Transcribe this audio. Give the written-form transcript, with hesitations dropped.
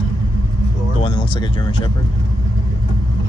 Floor. The one that looks like a German Shepherd.